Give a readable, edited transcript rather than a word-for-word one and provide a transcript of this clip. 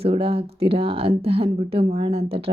Soda ಹಾಕ್ತೀರಾ ಅಂತ ಅಂದ್ಬಿಟ್ಟು ಮಾಡೋಣ ಅಂತ ಟ್ರೈ.